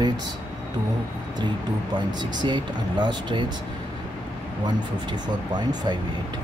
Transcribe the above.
Trades 232.68 and lost trades 154.58.